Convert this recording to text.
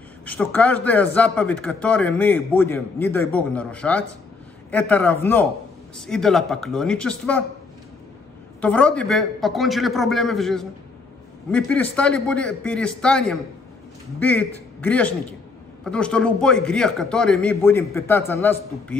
Что каждая заповедь, которую мы будем, не дай Бог, нарушать, это равно с идолопоклонничеством, то вроде бы покончили проблемы в жизни. Мы перестанем быть грешники. Потому что любой грех, который мы будем пытаться наступить,